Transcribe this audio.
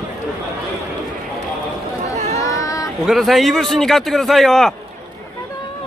岡田さん、いぶしに勝ってくださいよ。